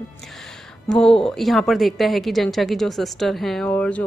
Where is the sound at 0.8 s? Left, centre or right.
Centre.